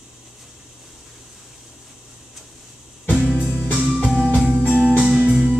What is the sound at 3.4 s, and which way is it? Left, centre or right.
Music, centre.